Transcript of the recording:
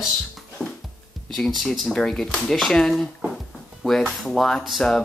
As you can see, it's in very good condition with lots of